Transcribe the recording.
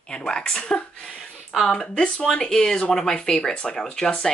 And wax. This one is one of my favorites, like I was just saying.